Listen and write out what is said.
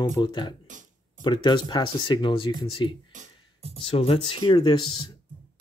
About that, but it does pass a signal, as you can see. So let's hear this.